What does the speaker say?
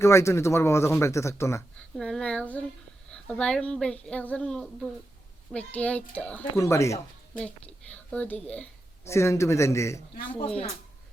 কেউ আইতো নি তোমার বাবা যখন বাড়িতে থাকতো না? না না, একজন বাড়ির একজন বেটি আইতো। কোন বাড়ি? বেটি ওদিকে। চিনেন তুমি তাই?